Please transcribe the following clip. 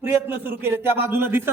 प्रयत्न सुरू केले. त्या बाजूला दिसत.